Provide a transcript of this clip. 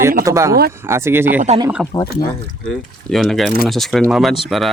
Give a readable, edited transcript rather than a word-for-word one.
Ito bang? Ah, sige, sige. Ako tani makapot niya. Yun, lagay mo na sa screen mga buds para.